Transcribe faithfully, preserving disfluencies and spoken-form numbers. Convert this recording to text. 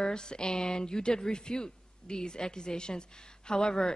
And you did refute these accusations. However,